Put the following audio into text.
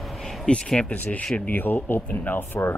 These campuses should be open now for